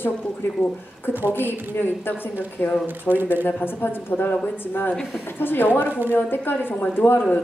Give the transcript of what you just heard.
그리고 그 덕이 분명히 있다고 생각해요. 저희는 맨날 반사판 좀 더 달라고 했지만 사실 영화를 보면 때깔이 정말 느와르.